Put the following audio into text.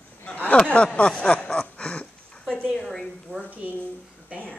But they are a working band.